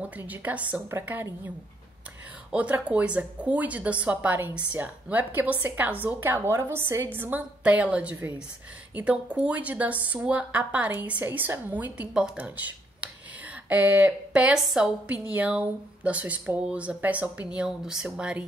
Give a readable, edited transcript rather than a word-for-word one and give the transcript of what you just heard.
Contraindicação para carinho. Outra coisa, cuide da sua aparência. Não é porque você casou que agora você desmantela de vez. Então, cuide da sua aparência. Isso é muito importante. Peça a opinião da sua esposa, peça a opinião do seu marido.